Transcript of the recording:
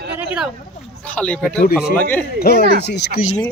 খালি পেটে ভালো লাগে। Excuse me.